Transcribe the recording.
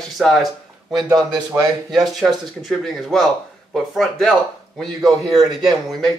Exercise when done this way. Yes, chest is contributing as well, but front delt, when you go here, and again, when we make